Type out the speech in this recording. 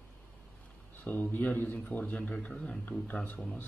So we are using 4 generators and 2 transformers.